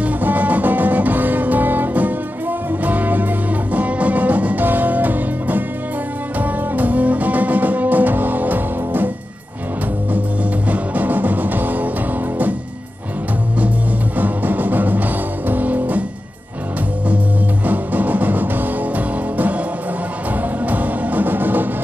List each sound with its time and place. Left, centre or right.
0.2 s music: right
10.7 s music: right
14.1 s music: right
17.6 s music: right
20.6 s music: right